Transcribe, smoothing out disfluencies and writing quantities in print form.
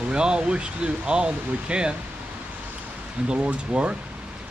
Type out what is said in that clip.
We all wish to do all that we can in the Lord's work.